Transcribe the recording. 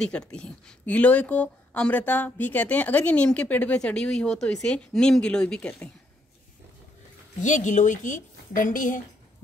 करती है। गिलोय को अमृता भी कहते हैं। अगर ये नीम के पेड़ पे चढ़ी हुई हो तो इसे नीम गिलोय भी कहते हैं। ये गिलोय की डंडी है।